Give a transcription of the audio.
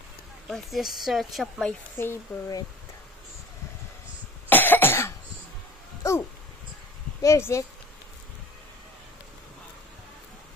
Let's just search up my favorite. Ooh, there's it.